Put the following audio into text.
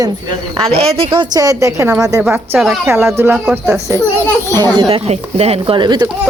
আর এদিকে হচ্ছে দেখেন আমাদের বাচ্চারা খেলাধুলা করতেছে। এই যে দেখেন ঘরের ভিতর।